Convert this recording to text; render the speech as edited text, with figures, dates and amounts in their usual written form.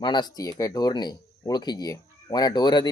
માણસ છીએ, કંઈ ઢોર નહીં. ઓળખી જઈએ. ઓને ઢોર હતી.